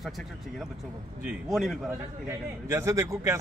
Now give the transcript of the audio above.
Infrastructure चाहिए ना बच्चों को, वो नहीं मिल पा रहा इंडिया के अंदर। जैसे देखो कैसे।